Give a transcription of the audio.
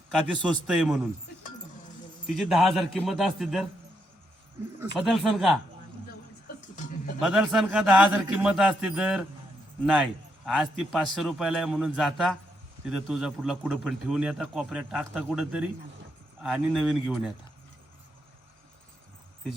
का ते स्वस्त आहे म्हणून. तिची 10,000 किंमत असते तर बदलसन का? बदलसन का? 10,000 किंमत असते तर नाही. आज ती 500 रुपयाला आहे म्हणून जाता तिथं तुळजापूरला कुठं पण ठेवून येता, कोपऱ्यात टाकता कुठं तरी आणि नवीन घेऊन येता.